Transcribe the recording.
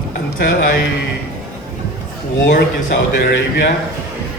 Until I work in Saudi Arabia,